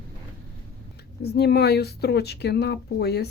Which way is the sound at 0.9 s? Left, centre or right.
Left.